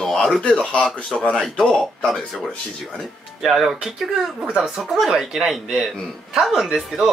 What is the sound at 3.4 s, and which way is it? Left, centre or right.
Speech, centre.